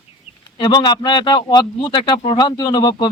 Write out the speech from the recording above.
এবং আপনারা একটা অদ্ভুত একটা প্রশান্তি অনুভব করবেন।